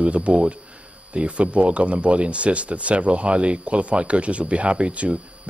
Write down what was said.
The board. The football governing body insists that several highly qualified coaches will be happy to